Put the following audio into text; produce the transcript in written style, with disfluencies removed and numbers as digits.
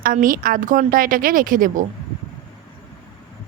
আমি আধ ঘন্টা এটাকে রেখে দেব।